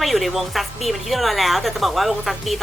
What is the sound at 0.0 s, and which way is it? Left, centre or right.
A woman's voice, centre.